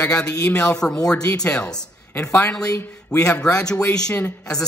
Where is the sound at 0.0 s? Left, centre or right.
Centre.